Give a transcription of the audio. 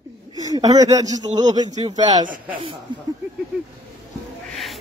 I read that just a little bit too fast.